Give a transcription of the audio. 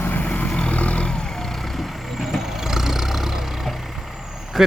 คือ